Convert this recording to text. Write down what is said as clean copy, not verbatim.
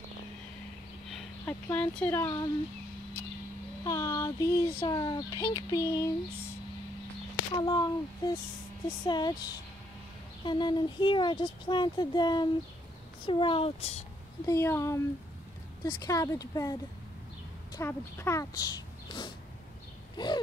I planted these are pink beans along this edge, and then in here I just planted them throughout the this cabbage bed, cabbage patch.